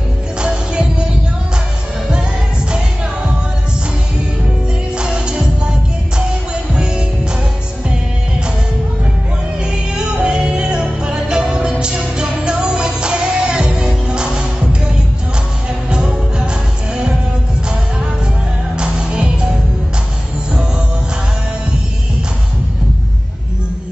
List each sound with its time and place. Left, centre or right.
0.4 s music: right
4.9 s music: centre
9.7 s music: centre
12.7 s music: centre
14.1 s music: centre
15.9 s music: centre
18.8 s music: centre